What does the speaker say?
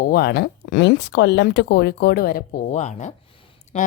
പോവാണ്. Means Kollam to Kozhikode വരെ പോവാണ്.